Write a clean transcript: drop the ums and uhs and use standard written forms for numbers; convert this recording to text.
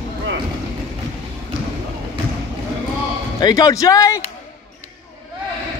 There you go, Jay.